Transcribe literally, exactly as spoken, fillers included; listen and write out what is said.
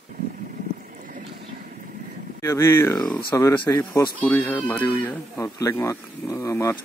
अभी सवेरे से ही फोर्स पूरी है, भरी हुई है और फ्लैग मार्च।